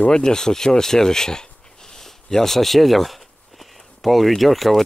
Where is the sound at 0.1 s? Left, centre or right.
Centre.